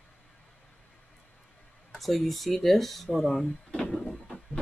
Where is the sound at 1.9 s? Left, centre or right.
Centre.